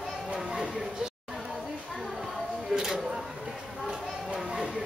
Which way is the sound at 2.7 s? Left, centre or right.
Centre.